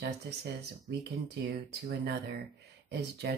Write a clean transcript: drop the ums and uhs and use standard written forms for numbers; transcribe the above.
Injustices we can do to another is judge.